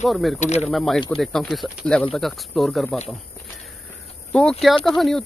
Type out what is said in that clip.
और मेरे को भी, अगर मैं माइंड को देखता हूँ किस लेवल तक एक्सप्लोर कर पाता हूँ। तो क्या कहानी होती।